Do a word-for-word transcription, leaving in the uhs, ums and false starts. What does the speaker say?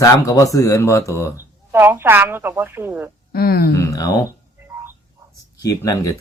สามก็บ่ซื้ออันบ่ตัว สองสามหนูก็บ่ซื้อ อืม อืมเอาคลิปนั่นก็